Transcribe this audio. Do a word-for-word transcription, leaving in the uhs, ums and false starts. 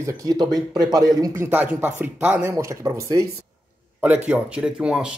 Aqui também preparei ali um pintadinho pra fritar, né? Mostrar aqui pra vocês. Olha aqui, ó. Tirei aqui umas